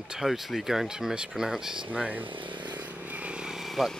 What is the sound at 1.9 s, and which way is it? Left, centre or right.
Speech, right.